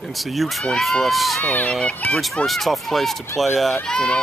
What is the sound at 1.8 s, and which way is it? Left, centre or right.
Speech, left.